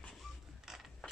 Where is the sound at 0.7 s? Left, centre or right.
Centre.